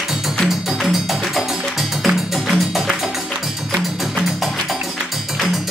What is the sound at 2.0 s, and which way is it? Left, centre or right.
Music, centre.